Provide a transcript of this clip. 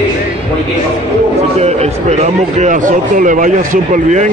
Así que esperamos que a Soto le vaya súper bien.